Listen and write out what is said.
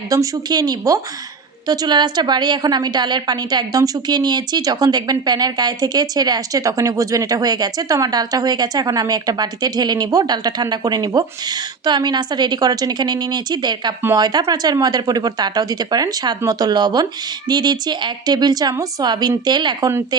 একদম শুকিয়ে নিব। তো চুলা রাসটা বাড়িয়ে এখন আমি ডালের পানিটা একদম শুকিয়ে নিয়েছি। যখন দেখবেন প্যানের গায়ে থেকে ছেড়ে আসছে তখনই বুঝবেন এটা হয়ে গেছে। তো আমার ডালটা হয়ে গেছে, এখন আমি একটা বাটিতে ঢেলে নিব, ডালটা ঠান্ডা করে নিব। তো আমি নাস্তা রেডি করার জন্য এখানে নিয়ে নিয়েছি 1.5 কাপ ময়দা। আপনারা চাইলে ময়দার পরিবর্তে আটাও দিতে পারেন। স্বাদ মতো লবণ দিয়ে দিচ্ছি, 1 টেবিল চামচ সয়াবিন তেল। এখন